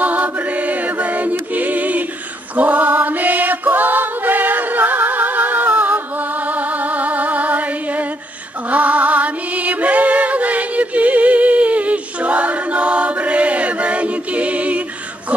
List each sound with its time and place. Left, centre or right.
0.0 s mantra: right
1.5 s choir: right
2.5 s mantra: right
8.6 s music: right